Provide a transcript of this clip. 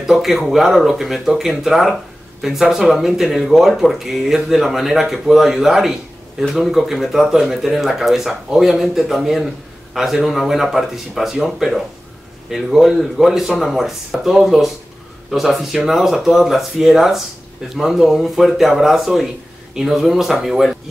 Toque jugar o lo que me toque entrar, pensar solamente en el gol porque es de la manera que puedo ayudar y es lo único que me trato de meter en la cabeza. Obviamente también hacer una buena participación, pero el gol, goles son amores. A todos los aficionados, a todas las fieras, les mando un fuerte abrazo y nos vemos a mi vuelta.